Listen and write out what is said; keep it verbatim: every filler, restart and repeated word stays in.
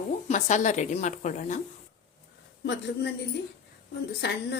Masala ready ಮಾಡ್ಕೊಳ್ಳೋಣ. ಮೊದಲು ನಾನಿಲ್ಲಿ ಒಂದು ಸಣ್ಣ.